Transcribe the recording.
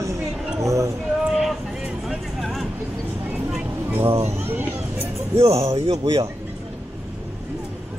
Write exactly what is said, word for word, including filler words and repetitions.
어. 야, 이야, 이거 뭐야?